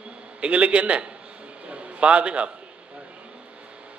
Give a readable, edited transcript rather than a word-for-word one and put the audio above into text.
எங்களுக்கு என்ன பாதுகாப்பு.